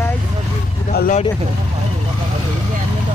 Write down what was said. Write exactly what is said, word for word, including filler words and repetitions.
लड्यो।